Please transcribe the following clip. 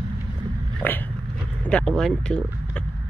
That one too.